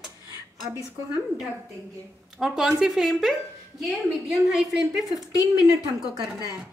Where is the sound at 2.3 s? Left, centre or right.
Centre.